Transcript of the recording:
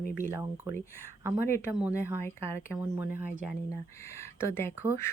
আমি বিলং করি। আমার এটা মনে হয়, কার কেমন মনে হয় জানি না। তো দেখো।